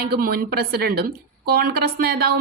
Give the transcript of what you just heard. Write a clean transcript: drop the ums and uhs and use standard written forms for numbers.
മുൻ പ്രസിഡന്റും കോൺഗ്രസ് നേതാവും.